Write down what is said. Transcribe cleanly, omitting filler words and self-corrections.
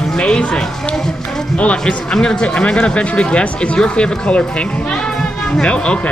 Amazing. Hold on, am I going to venture to guess? Is your favorite color pink? No? Okay.